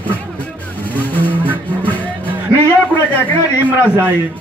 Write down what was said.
Nin ye kunna kɛ kɛnɛ de ye mara ye.